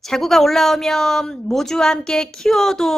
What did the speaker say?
자구가 올라오면 모주와 함께 키워도